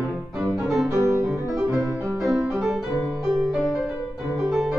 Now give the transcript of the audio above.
(no speech)